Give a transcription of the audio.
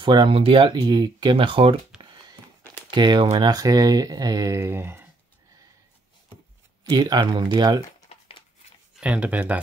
Fuera al Mundial y qué mejor que homenaje ir al Mundial en representación.